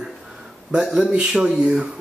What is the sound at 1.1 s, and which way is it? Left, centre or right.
Speech, centre.